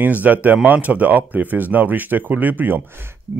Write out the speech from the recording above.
Means that the amount of the uplift is now reached equilibrium.